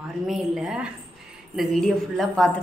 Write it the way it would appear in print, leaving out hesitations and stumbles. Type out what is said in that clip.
யாருமே இல்லை. இந்த வீடியோ ஃபுல்லாக பார்த்து.